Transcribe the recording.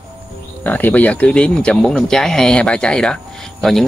Đó, thì bây giờ cứ đếm chùm 4 5 trái hay 2 3 trái gì đó. Rồi những